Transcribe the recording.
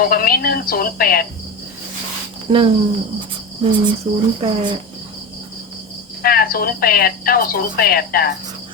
ก็มี108 108 508 908จ้ะ